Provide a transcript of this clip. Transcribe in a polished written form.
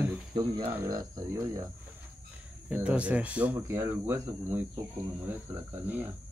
Inyección ya, gracias a Dios, ya. Entonces, porque ya el hueso muy poco me molesta la canilla.